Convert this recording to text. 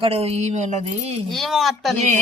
ఇక్కడ ఈమె ఉన్నది. ఏమో అత్త. ఈమె.